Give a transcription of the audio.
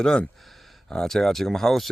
오늘은 제가 지금 하우스.